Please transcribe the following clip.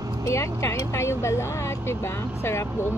Ayan, kain tayo balat, diba? Sarap buong.